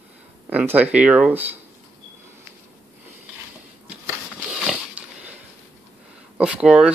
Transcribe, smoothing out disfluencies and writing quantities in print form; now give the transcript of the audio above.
Antiheroes. Of course,